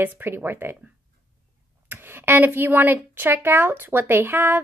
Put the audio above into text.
It's pretty worth it. And if you want to check out what they have,